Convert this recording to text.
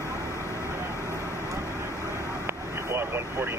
Squad 149.